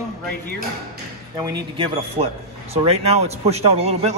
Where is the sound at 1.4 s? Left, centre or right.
Centre.